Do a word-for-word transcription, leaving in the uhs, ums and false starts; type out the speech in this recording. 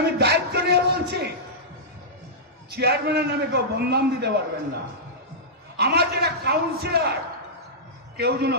আমি দায়িত্ব নিয়ে বলছি, চেয়ারম্যানের নামে কেউ বদনাম দিতে পারবেন না। আমার যারা কাউন্সিলর, কেউ যেন।